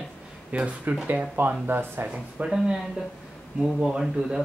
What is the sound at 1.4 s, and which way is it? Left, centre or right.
Speech, right.